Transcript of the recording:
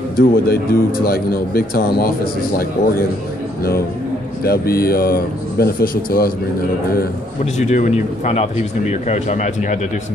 Do what they do to, like, you know, big time offenses like Oregon, you know, that'd be beneficial to us bringing that over here. What did you do when you found out that he was going to be your coach? I imagine you had to do some